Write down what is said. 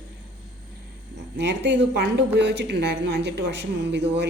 നേരത്തെ ഇത് പണ്ട് ഉപയോഗിച്ചിട്ടുണ്ടായിരുന്നു, 5-8 വർഷം മുമ്പ് ഇതുപോലെ.